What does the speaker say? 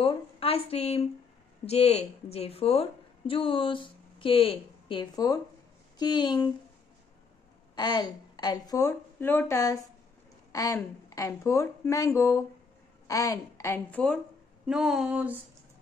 Ice cream. J, J for juice. K, K for king. L, L for lotus. M, M for mango. N, N for nose.